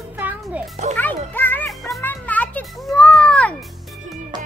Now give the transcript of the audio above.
Found it. I got it from my magic wand.